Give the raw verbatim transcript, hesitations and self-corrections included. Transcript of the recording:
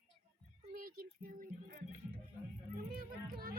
আমি আমার।